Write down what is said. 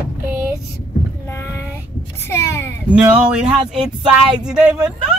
8, 9, 10. No, it has 8 sides. You don't even know.